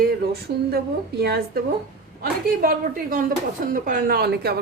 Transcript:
রসুন দেবো, পেঁয়াজ দেবো। অনেকেই বরবটির গন্ধ পছন্দ করে না, অনেকে আবার।